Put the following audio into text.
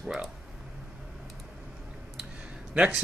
Well. Next